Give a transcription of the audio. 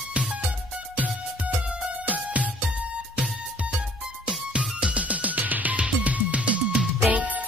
Thanks.